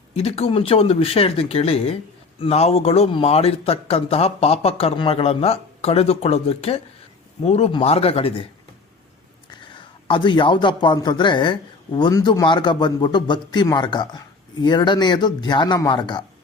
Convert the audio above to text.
ಇದಕ್ಕೂ ಮುಂಚೆ ಒಂದು ವಿಷಯ ಹೇಳ್ತೀನಿ ಕೇಳಿ. ನಾವುಗಳು ಮಾಡಿರ್ತಕ್ಕಂತಹ ಪಾಪಕರ್ಮಗಳನ್ನು ಕಳೆದುಕೊಳ್ಳೋದಕ್ಕೆ ಮೂರು ಮಾರ್ಗಗಳಿದೆ. ಅದು ಯಾವುದಪ್ಪ ಅಂತಂದರೆ, ಒಂದು ಮಾರ್ಗ ಬಂದ್ಬಿಟ್ಟು ಭಕ್ತಿ ಮಾರ್ಗ, ಎರಡನೆಯದು ಧ್ಯಾನ ಮಾರ್ಗ.